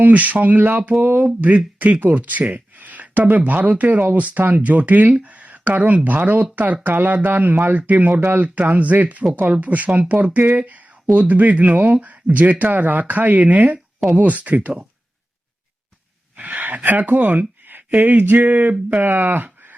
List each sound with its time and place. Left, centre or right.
0.0 s speech: right
16.4 s speech: right
19.0 s speech: right